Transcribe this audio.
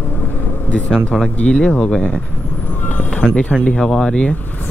जिससे हम थोड़ा गीले हो गए हैं। ठंडी ठंडी हवा आ रही है।